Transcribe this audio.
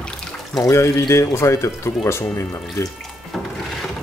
親指で押さえてたとこが正面なので。